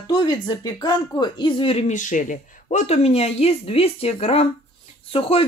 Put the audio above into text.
Готовить запеканку из вермишели. Вот у меня есть 200 грамм сухой